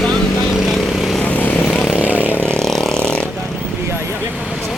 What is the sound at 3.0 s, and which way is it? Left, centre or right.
Vehicle, centre.